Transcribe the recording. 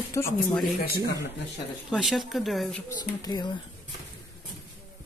Тоже не маленькая. Шикарная площадочка. Площадка, да, я уже посмотрела.